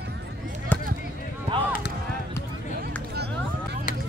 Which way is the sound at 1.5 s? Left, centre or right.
Right.